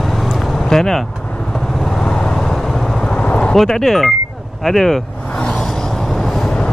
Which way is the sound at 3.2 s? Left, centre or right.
Left.